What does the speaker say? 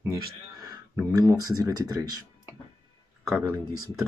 Neste, no 1993. O cabo é lindíssimo.